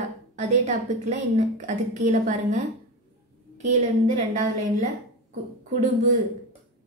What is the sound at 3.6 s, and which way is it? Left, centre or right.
Speech, right.